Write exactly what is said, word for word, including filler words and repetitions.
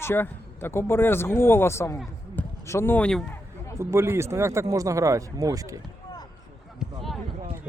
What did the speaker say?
Так обереш з голосом. Шановні футболісти, ну як так можна грати? Мовчки.